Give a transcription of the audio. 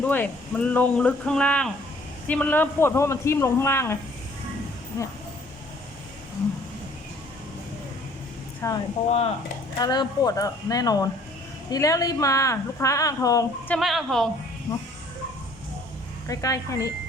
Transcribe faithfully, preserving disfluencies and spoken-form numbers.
ด้วย มันลงลึกข้างล่าง ที่มันเริ่มปวดเพราะว่ามันทิ่มลงข้างล่างไง เนี่ย ใช่ เพราะว่าถ้าเริ่มปวดอะแน่นอน ดีแล้วรีบมาลูกค้าอ่างทอง ใช่ไหมอ่างทองเนาะ ใกล้ๆแค่นี้